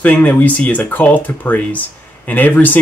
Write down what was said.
Thing that we see is a call to praise, and every single